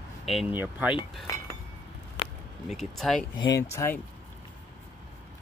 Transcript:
And your pipe, make it tight, hand tight.